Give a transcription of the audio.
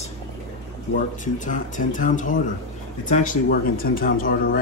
Work 10 times harder. It's actually working 10 times harder right.